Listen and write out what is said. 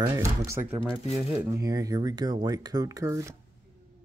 Alright, looks like there might be a hit in here. Here we go, white code card.